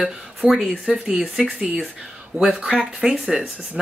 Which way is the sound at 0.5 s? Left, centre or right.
Centre.